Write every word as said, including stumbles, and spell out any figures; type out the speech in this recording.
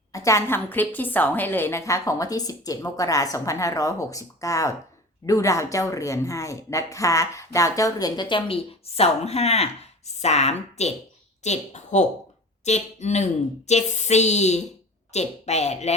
อาจารย์ทำคลิปที่ สอง ให้เลยนะคะ ของวันที่ สิบเจ็ด มกราคม สองพันห้าร้อยหกสิบเก้า ดูดาวเจ้าเรือนให้นะคะ ดาวเจ้าเรือนก็จะมี สอง ห้า สาม เจ็ด เจ็ด หก เจ็ด หนึ่ง เจ็ด สี่ เจ็ด แปด แล้ว